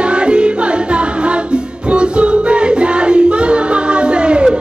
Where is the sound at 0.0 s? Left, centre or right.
Right.